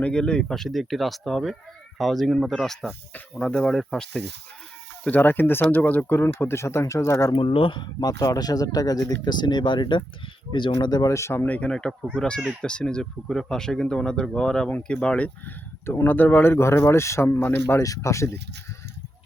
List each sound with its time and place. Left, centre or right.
0.0 s speech: centre
5.0 s speech: left
7.3 s speech: left
8.0 s speech: left
11.1 s speech: left
11.4 s speech: centre
14.7 s speech: left
15.9 s speech: left
17.4 s speech: left
17.7 s speech: left